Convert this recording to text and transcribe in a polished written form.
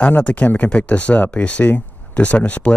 I don't know if the camera can pick this up, but you see, just starting to split.